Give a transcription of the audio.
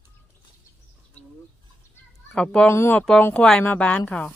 เขาปองงัวปองควายมาบ้านเขา